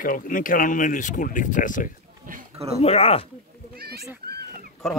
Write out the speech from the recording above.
Ninkan maynu iskuul dhigta isaga. Magacaa?